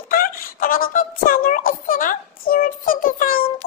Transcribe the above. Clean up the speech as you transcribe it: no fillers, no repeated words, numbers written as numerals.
था, तो मैंने कहा चलो इससे ना क्यूट से डिज़ाइन।